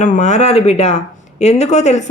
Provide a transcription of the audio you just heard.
మారాలి బిడ్డ. ఎందుకో తెలుసా?